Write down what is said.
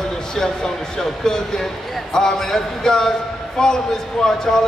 The chefs on the show cooking. Yes. And if you guys follow Miss Quatch, all